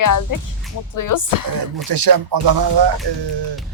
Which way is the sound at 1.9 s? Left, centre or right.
Right.